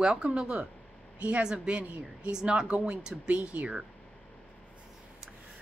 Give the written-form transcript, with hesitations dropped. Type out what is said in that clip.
Welcome to look. He hasn't been here. He's not going to be here.